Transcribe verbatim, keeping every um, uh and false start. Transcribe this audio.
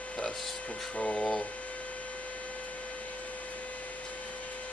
Pest control.